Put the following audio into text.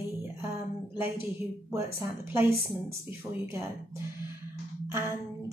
The lady who works out the placements before you go. And